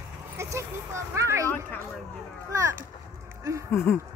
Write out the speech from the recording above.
Let's take me for a ride. Look.